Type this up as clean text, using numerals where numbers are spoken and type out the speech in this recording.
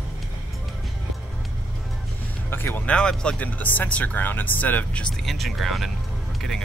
Okay, well now I plugged into the sensor ground instead of just the engine ground, and we're getting